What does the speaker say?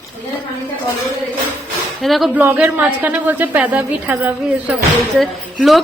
এ দেখো ব্লগের মাঝখানে বলছে প্যাদাবি ঠ্যাদাবি এসব বলছে লোক।